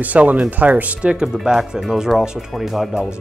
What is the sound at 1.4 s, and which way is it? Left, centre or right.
Speech, centre.